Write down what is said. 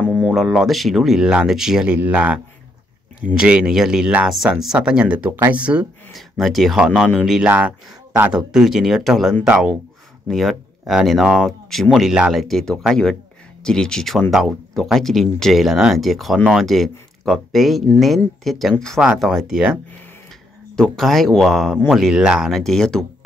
Mù mù lò lò đó chỉ lú lì là nó chỉ lì là dê nữa lì là sản xuất ta nhận được tụ cái xứ nó chỉ họ nó nữa lì là ta đầu tư chỉ nữa cho lớn tàu nữa này nó chỉ mua lì là chỉ tụ cái vừa chỉ đi chỉ chọn tàu tụ cái chỉ đi dê là nó chỉ khó nó chỉ có bé nén thiết chẳng pha tàu hay tía tụ cái của mua lì là nó chỉ tụ.